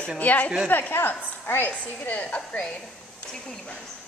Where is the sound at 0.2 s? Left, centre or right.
Left.